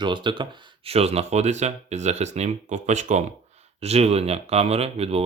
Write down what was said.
Джойстика, що знаходиться під захисним ковпачком. Живлення камери відбувається.